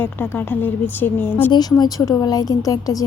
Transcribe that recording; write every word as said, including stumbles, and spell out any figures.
একটা কাঁঠালের বিচি নিয়ে। আমাদের সময় ছোটবেলায় কিন্তু একটা।